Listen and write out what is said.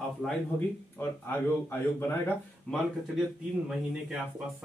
Offline होगी और आयोग बनाएगा। मान कर चलिए 3 महीने के आसपास।